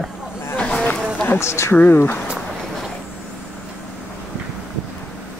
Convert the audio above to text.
That's true.